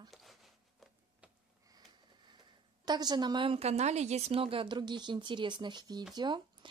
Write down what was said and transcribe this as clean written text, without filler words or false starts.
Также на моем канале есть много других интересных видео.